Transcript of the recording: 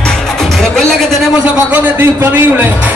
Recuerda que tenemos zafacones disponibles.